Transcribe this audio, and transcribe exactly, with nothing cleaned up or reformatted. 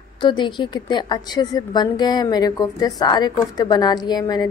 तो देखिए कितने अच्छे से बन गए हैं मेरे कोफ्ते। सारे कोफ्ते बना लिए हैं मैंने।